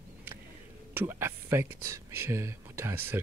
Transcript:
To affect می‌شه متاثر.